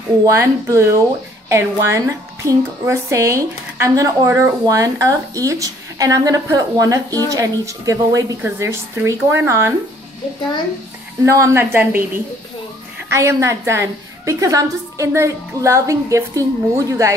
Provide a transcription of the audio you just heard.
One blue and one pink Rosé. I'm gonna order one of each, and I'm gonna put one of each in each giveaway because there's three going on. You done? No, I'm not done, baby. Okay. I am not done because I'm just in the loving gifting mood, you guys.